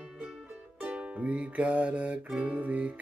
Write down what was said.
We got a groovy.